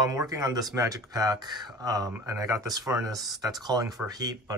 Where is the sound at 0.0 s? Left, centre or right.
Centre.